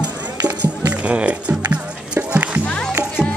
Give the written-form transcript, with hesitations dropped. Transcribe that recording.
Okay.